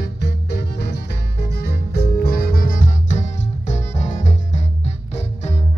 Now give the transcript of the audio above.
(no speech)